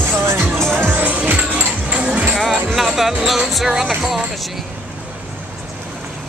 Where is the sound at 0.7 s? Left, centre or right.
Right.